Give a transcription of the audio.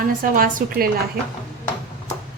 छान असा वास सुटलेला आहे.